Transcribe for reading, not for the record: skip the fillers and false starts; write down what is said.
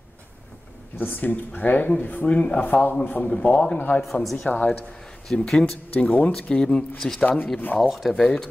Die das Kind prägen, die frühen Erfahrungen von Geborgenheit, von Sicherheit, die dem Kind den Grund geben, sich dann eben auch der Welt